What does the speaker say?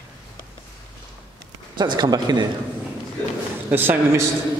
Just had to come back in here. There's something we missed.